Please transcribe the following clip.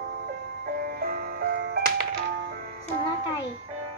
เสียงหน้าไก่